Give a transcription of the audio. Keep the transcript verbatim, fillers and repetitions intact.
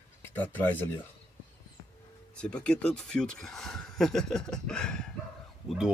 Que tá atrás ali, ó. Não sei pra que tanto filtro, cara. O do